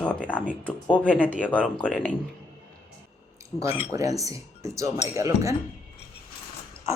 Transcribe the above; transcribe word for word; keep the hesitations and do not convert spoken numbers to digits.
হবে। আমি একটু ওভেনে দিয়ে গরম করে নেই। গরম করে আনছি, জমাই গেল কেন?